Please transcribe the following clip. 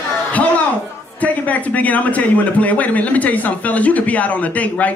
Hold on. Take it back to the beginning. I'm going to tell you when to play. Wait a minute. Let me tell you something, fellas. You could be out on a date, right?